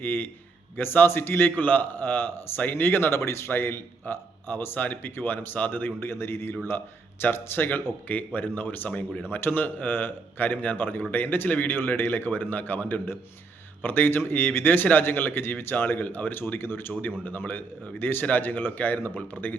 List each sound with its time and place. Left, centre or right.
0.0 s a man's voice: left
3.5 s a man's voice: left
4.0 s a man's voice: left
6.1 s a man's voice: left